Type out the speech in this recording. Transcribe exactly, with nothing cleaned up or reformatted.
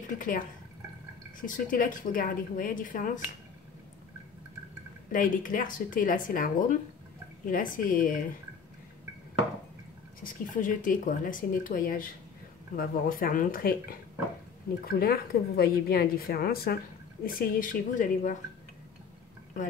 Plus clair. C'est ce thé-là qu'il faut garder. Vous voyez la différence? Là, il est clair. Ce thé-là, c'est l'arôme. Et là, c'est c'est ce qu'il faut jeter, quoi. Là, c'est nettoyage. On va vous refaire montrer les couleurs, que vous voyez bien la différence, hein. Essayez chez vous, vous allez voir. Voilà.